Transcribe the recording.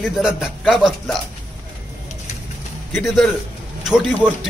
जरा धक्का बसला, किती तर छोटी गोष्ट.